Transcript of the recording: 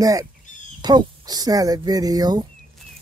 That poke salad video.